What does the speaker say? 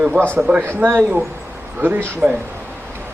Власне, брехнею, грішми.